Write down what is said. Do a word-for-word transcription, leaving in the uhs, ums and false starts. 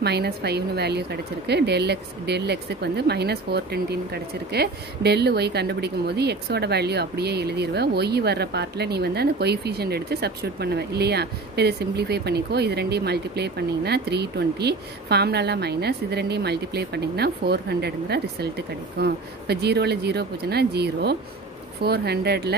Minus ஃபைவ்னு value கிடச்சிருக்கு. Del X del எக்ஸுக்கு வந்து மைனஸ் ஃபோர் டுவெண்ட்டின்னு கிடச்சிருக்கு. டெல் ஒய் கண்டுபிடிக்கும் போது எக்ஸோட வேல்யூ அப்படியே எழுதிடுவேன். ஒய் வர்ற பார்ட்டில் நீ வந்து அந்த கொய்ஃபிஷியன்ட் எடுத்து சப்ஸ்டியூட் பண்ணுவேன் இல்லையா? இப்போ இதை சிம்பிளிஃபை பண்ணிக்கோ. இது ரெண்டையும் மல்டிப்ளை பண்ணிங்கன்னா த்ரீ டுவெண்ட்டி, ஃபார்முலாலாம் மைனஸ், இது ரெண்டையும் மல்டிப்ளை பண்ணிங்கன்னா ஃபோர் ஹண்ட்ரடுங்கிற ரிசல்ட்டு கிடைக்கும். இப்போ ஜீரோவில் ஜீரோ போச்சுன்னா ஜீரோ, ஃபோர் ஹண்ட்ரடில்.